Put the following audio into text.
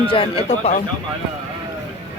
Dyan. Ito pa oh.